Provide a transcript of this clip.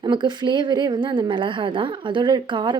நமக்கு ஃப்ளேவரே வந்து அந்த மிளகா தான். அதோட காரம்.